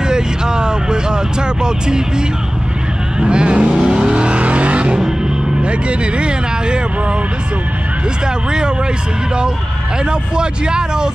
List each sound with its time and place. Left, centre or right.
0.1 s vehicle: centre
3.2 s vehicle: right
4.4 s vehicle: right
5.6 s speech: right
10.3 s speech: right